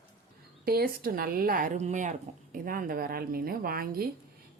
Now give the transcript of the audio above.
Taste நல்லா அருமையாக இருக்கும். இதுதான் அந்த விரால் மீன் வாங்கி.